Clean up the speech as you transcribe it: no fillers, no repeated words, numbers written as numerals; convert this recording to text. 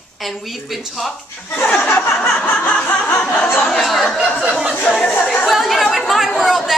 And we've been talking. Well, you know, in my world,